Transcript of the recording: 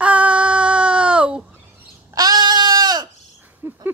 Oh!